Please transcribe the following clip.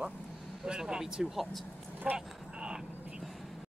It's not going to be too hot.